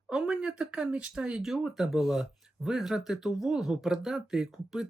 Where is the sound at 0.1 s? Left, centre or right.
Centre.